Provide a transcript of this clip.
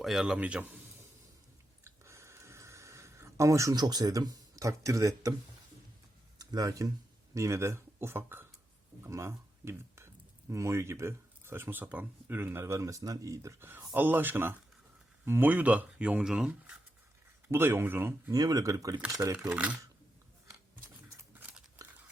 Ayarlamayacağım. Ama şunu çok sevdim. Takdir de ettim. Lakin yine de ufak ama gidip Moyu gibi saçma sapan ürünler vermesinden iyidir. Allah aşkına Moyu da Yongcu'nun. Bu da Yongcu'nun. Niye böyle garip garip işler yapıyor bunlar?